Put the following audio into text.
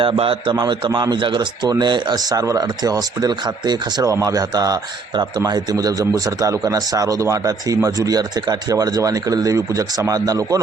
બાદ તમામે તમામ ઇજાગ્રસ્તોને સારવાર અર્થે હોસ્પિટલ ખાતે ખસેડવામાં આવ્યા હતા. પ્રાપ્ત માહિતી મુજબ, જંબુસર તાલુકાના સારોદ વાંટાથી મજૂરી અર્થે કાઠિયાવાડ જવા નીકળેલ દેવી પૂજક સમાજના લોકોનો.